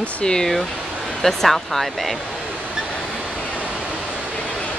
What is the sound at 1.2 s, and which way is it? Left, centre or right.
Speech, centre.